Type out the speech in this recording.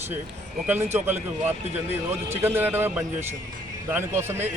ఒకరి నుంచి ఒకరికి వ్యాప్తి చెంది ఈరోజు చికెన్ తినడమే బంద్ చేసింది. దానికోసమే.